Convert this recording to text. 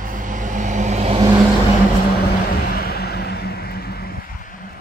(no speech)